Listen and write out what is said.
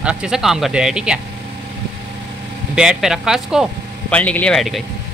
और अच्छे से काम करते रहे, ठीक है। बेड पे रखा इसको, पढ़ने के लिए बैठ गई।